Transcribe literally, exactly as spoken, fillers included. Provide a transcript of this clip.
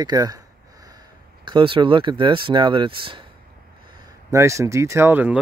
Take a closer look at this now that it's nice and detailed and look.